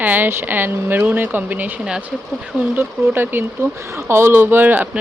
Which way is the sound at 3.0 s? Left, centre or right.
Right.